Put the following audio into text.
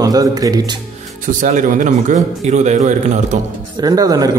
வந்து அது credit. So salary வந்து நமக்கு 20,000 ரூபா இருக்குன்னு அர்த்தம். ரெண்டாவது என்ன இருக்குது?